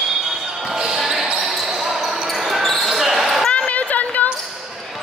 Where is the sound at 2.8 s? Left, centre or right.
Centre.